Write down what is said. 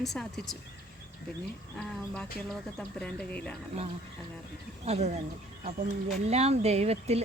സാധിച്ചു. പിന്നെ ബാക്കിയുള്ളതൊക്കെ തമ്പുരാന്റെ കയ്യിലാണല്ലോ. അത് തന്നെ. അപ്പം എല്ലാം ദൈവത്തിൽ.